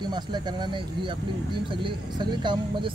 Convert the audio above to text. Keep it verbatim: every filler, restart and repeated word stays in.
Team असल्या कारणाने ही आपली टीम सगळी सगळी काम म्हणजे.